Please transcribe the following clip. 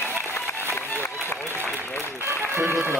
Schönen guten